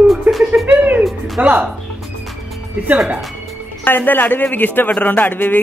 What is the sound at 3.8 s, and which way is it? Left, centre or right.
A man's voice, left.